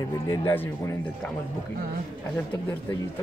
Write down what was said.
بالليل لازم يكون عندك تعمل booking عشان تقدر تجي.